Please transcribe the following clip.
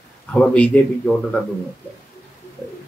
അവർ BJPക്ക് വോട്ടിടത്തൊന്നുമില്ല.